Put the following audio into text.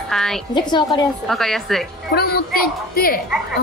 はい。めちゃくちゃわかりやすい。わかりやすい。これを持って行って、